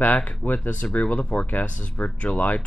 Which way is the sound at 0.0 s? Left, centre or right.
Left.